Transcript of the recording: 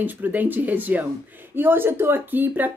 Prudente Região. E hoje eu tô aqui para